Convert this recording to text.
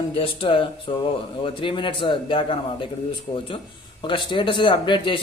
Just so 3 minutes back అనమాట. ఇక్కడ చూసుకోవచ్చు, ఒక స్టేటస్ అప్డేట్ చేసి.